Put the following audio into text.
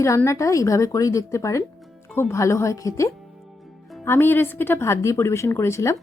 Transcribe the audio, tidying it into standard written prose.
রান্নাটা এইভাবে করেই দেখতে পারেন, খুব ভালো হয় খেতে। আমি এই রেসিপিটা ভাত দিয়ে পরিবেশন করেছিলাম।